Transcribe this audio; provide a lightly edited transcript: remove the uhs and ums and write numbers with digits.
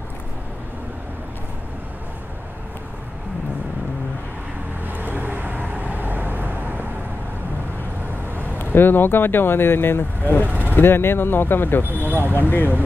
ഇത് നോക്കാൻ പറ്റുമോ മോനെ? ഇത് തന്നെയെന്ന് നോക്കാൻ പറ്റുമോ? വണ്ടി.